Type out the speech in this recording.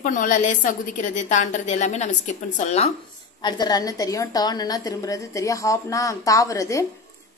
பண்ணுவோம்ல, லேசாக குதிக்கிறது, தாண்டுறது எல்லாமே நம்ம ஸ்கிப்னு சொல்லலாம். அடுத்து ரன்னு தெரியும், டேர்னுனா திரும்புறது தெரியும், ஹாப்னா தாவுறது.